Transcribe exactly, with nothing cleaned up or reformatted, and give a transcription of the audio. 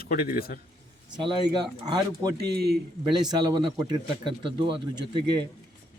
ಕೊಟ್ಟಿದ್ದೀರಿ ಸರ್? ಸಾಲ ಈಗ ಆರು ಕೋಟಿ ಬೆಳೆ ಸಾಲವನ್ನು ಕೊಟ್ಟಿರ್ತಕ್ಕಂಥದ್ದು. ಅದ್ರ ಜೊತೆಗೆ.